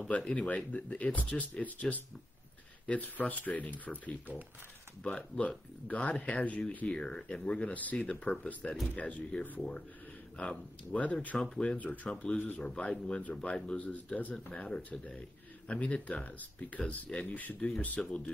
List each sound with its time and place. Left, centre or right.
0.2 s speech: left
5.0 s speech: left
5.9 s speech: left
7.0 s speech: centre
7.7 s speech: left
8.0 s speech: left
9.6 s speech: centre
11.3 s speech: centre
11.6 s speech: left
12.4 s speech: left
12.6 s speech: left
17.3 s speech: left
17.8 s speech: left